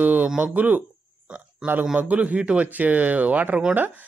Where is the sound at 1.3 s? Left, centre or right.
Centre.